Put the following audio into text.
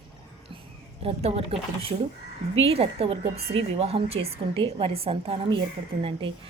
రక్తవర్గ పురుషుడు బి రక్తవర్గ స్త్రీ వివాహం చేసుకుంటే వారి సంతానం ఏర్పడుతుందంటే.